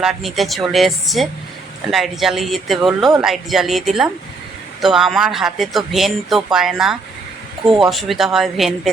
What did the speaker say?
Blood নিতে চলে এসছে। লাইট জ্বালিয়ে যেতে বললো, লাইট জ্বালিয়ে দিলাম। তো আমার হাতে তো ওয়েন তো পায় না, খুব অসুবিধা হয় ওয়েন.